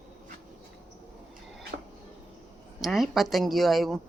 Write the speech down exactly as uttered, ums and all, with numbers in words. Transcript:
હા, પતંગિયું આવ્યું.